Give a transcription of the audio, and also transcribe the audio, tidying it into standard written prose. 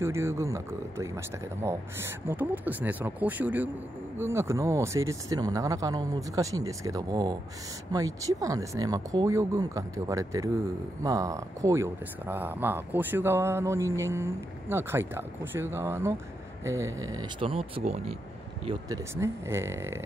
流軍学と言いましたけども、もともとですね、その甲州流軍学の成立っていうのもなかなか難しいんですけども、一番ですね、甲陽軍鑑と呼ばれてる、甲陽ですから、甲州側の人間が書いた、甲州側の、人の都合によってですね、